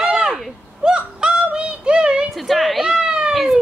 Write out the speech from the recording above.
Are you? What are we doing today? Is